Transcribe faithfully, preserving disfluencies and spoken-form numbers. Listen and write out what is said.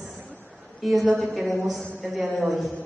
Y es lo que queremos el día de hoy.